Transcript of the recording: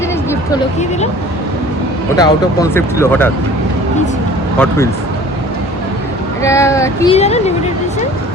জিনিস গিফট হলো, কি দিল? ওটা out of concept ছিল হঠাৎ। কি ছিল? Hot wheels. এটা কি জানো, লিমিটেড এডিশন।